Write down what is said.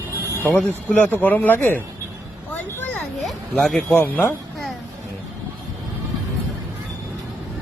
তোমাদের স্কুলে এত গরম লাগে? অল্প লাগে। লাগে কম না? হ্যাঁ।